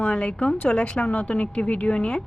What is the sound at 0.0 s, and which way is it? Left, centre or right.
Speech, left.